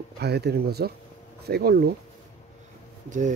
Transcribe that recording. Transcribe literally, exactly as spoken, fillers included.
봐야 되는 거죠. 새 걸로 이제.